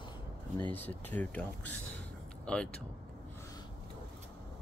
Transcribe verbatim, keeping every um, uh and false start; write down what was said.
And these are two dogs light up.